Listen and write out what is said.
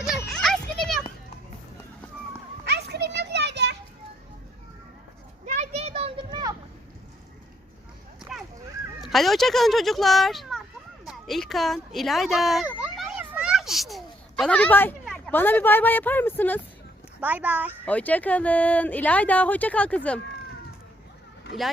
Ice cream yok. Ice cream yok İlayda. İlayda'ya dondurma yok. Gel. Hadi hoşça kalın çocuklar. Var, tamam mı? İlkan, İlayda. Şşt. Bana bir bay bay yapar mısınız? Bay bay. Hoşça kalın. İlayda hoşça kal kızım. İlayda.